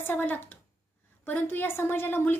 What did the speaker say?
असावा लागतो. परंतु या समाजाला मुलगी.